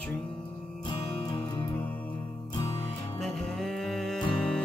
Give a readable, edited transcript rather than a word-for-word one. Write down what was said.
Dreaming that.